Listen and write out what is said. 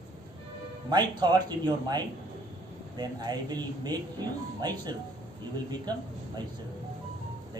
My thoughts in your mind, then I will make you myself. You will become myself.